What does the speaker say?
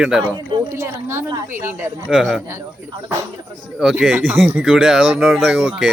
ഉണ്ടായിരുന്നോ? ബോട്ടിൽ ഇറങ്ങാനൊരു പേടിയുണ്ടായിരുന്നു. ഞാൻ ഓക്കെ, കൂടെ ആളുണ്ടോണ്ടെങ്കിൽ ഓക്കെ.